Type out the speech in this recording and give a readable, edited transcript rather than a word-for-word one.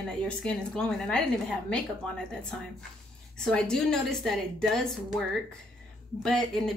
That your skin is glowing, and I didn't even have makeup on at that time. So I do notice that it does work, but in the